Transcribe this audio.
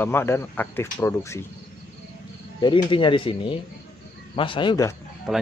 Lemak dan aktif produksi. Jadi intinya di sini, Mas, saya udah.